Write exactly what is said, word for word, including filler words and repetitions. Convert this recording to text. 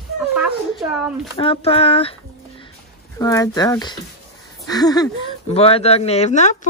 Apa kutyom. Apa! Boldog! Boldog névnapot!